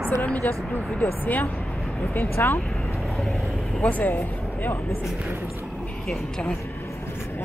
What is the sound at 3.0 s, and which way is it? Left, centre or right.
Vehicle, centre.